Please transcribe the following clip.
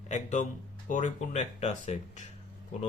একদম পরিপূর্ণ একটা সেট, কোনো।